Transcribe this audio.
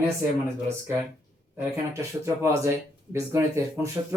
Minus A minus B square. তার এখানে একটা সূত্র পাওয়া যায় বীজগণিতের, কোন সূত্র?